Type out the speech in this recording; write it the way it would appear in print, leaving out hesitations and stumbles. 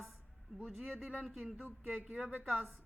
বুঝিয়ে দিলেন, কিন্তু কে কীভাবে কাজ।